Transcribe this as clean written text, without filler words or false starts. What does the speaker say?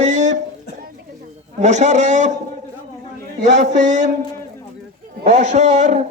Mosharraf, Yasin, Bashar.